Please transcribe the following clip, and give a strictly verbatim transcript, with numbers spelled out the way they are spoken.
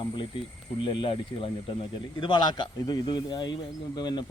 Complete പുല്ലെല്ലാം അടിച്ച് കളഞ്ഞിട്ടെന്ന് വെച്ചാൽ ഇത് വളാക്കാം. ഇത് ഇത് ഇത് ഈ പിന്നെ.